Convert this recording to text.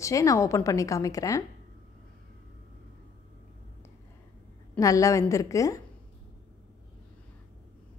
நான் ஓப்பன் பண்ணி காமிக்கிறேன். நல்லா வெந்திருக்கு.